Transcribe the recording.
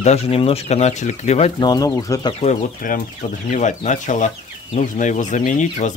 Даже немножко начали клевать, но оно уже такое вот прям подгнивать начало. Нужно его заменить.